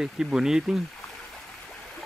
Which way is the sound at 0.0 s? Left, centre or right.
Centre.